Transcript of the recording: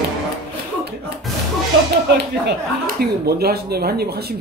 먼저 하신 다음에 한 입 하시면.